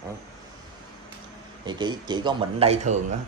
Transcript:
Thì chỉ có mình đây thường á.